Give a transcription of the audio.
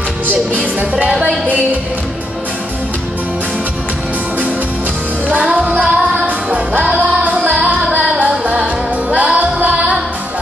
Вже пізно, треба йти. Ла-ла, ла-ла-ла-ла-ла-ла-ла-ла.